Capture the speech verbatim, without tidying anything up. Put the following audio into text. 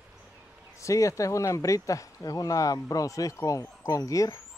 Sí, esta es una hembrita, es una Brown Swiss con, con Gyr.